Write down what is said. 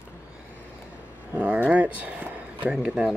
Alright, go ahead and get that.